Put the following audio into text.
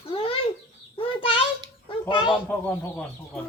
พอก่อน พอก่อน พอก่อน พอก่อน.